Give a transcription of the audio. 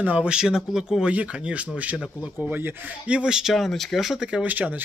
А вощина Кулакова є, звісно, вощина Кулакова є. І вощаночки. А що таке вощаночки?